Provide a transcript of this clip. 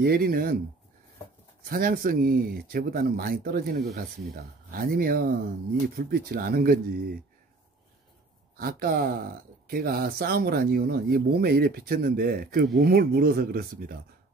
예리는 사냥성이 쟤보다는 많이 떨어지는 것 같습니다. 아니면 이 불빛을 아는 건지. 아까 걔가 싸움을 한 이유는 이 몸에 이래 비쳤는데 그 몸을 물어서 그렇습니다.